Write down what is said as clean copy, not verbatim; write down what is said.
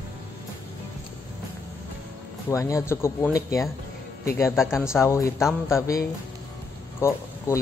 Buahnya cukup unik ya, dikatakan sawo hitam tapi kok.